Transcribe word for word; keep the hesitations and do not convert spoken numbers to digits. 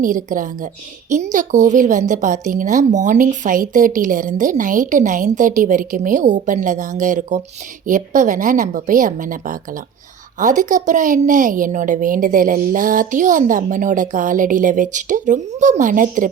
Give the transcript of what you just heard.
இருக்கிறாங்க. இந்த கோவில் வந்து பார்த்திங்கன்னா morning five தேர்ட்டிலேருந்து night nine thirty வரைக்குமே ஓப்பனில் தாங்க இருக்கும். எப்போ வேணால் நம்ம போய் அம்மனை பார்க்கலாம். அதுக்கப்புறம் என்ன, என்னோடய வேண்டுதல் எல்லாத்தையும் அந்த அம்மனோட காலடியில் வச்சுட்டு ரொம்ப மன திருப்தி.